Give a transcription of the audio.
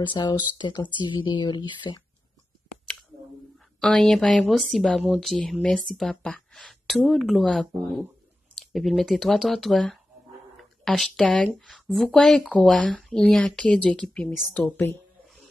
Sa yo sou tèt yon ti videyo li fè. Anyen pa enposib a Bondye. Mèsi papa. Tout glwa pou ou. Epi l mete 333. Hashtag, vous croyez quoi? Il n'y a que Dieu qui peut me stopper.